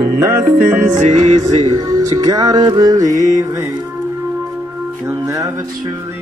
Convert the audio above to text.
Nothing's easy, but you gotta believe me. You'll never truly.